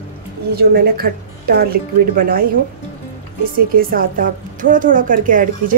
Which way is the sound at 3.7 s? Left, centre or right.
Right.